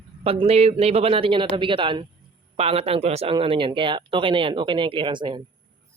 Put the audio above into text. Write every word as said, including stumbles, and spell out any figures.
Pag nai- naibaba natin yan at nabigatan, paangat ang ang ano niyan. Kaya okay na yan, okay na yung clearance na yan.